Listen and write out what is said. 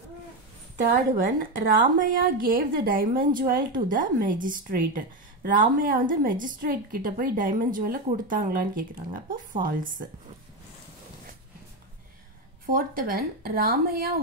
Third one, Ramaiah gave the diamond jewel to the magistrate. Ramaiah வந்து magistrate கிட்ட போய் diamond ஜுவலை கொடுத்தாங்களான்னு கேட்குறாங்க. அப்போ false. Fourth one, Ramaiah.